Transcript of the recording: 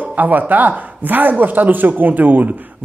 Avatar vai gostar do seu conteúdo.